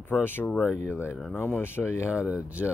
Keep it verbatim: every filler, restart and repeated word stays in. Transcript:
Pressure regulator, and I'm gonna show you how to adjust.